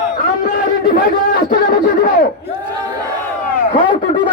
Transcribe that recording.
আমরা আইডেন্টিফাই করে রাষ্ট্রকে বুঝিয়ে দিব। How to do.